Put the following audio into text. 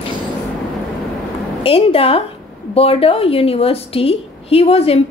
In the Bordeaux University, he was